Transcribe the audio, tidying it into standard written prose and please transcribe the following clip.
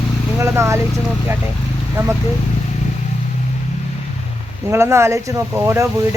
നിങ്ങളൊന്ന് ആലോചിച്ച് നോക്കിയാട്ടെ. നിങ്ങളൊന്ന് ആലോചിച്ച് നോക്കുക, ഓരോ വീട്.